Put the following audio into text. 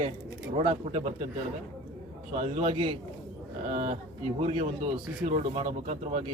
Road ಹಾಕ್ಬಿಟ್ಟೆ ಬರ್ತೀನಿ ಅಂತ ಹೇಳಿದೆ. ಸೊ ಅದ್ರವಾಗಿ ಈ ಊರಿಗೆ ಒಂದು CC road ಮಾಡೋ ಮುಖಾಂತರವಾಗಿ.